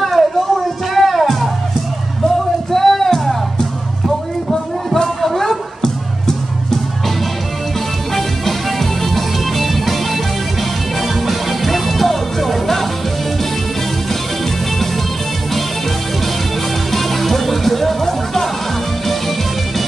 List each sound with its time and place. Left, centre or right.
0.2 s a sound: centre
0.9 s music: centre
2.2 s music: centre
5.0 s a sound: centre
5.8 s music: centre
8.1 s music: centre
11.2 s music: centre
16.9 s music: centre